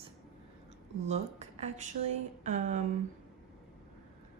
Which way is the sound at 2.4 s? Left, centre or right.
Right.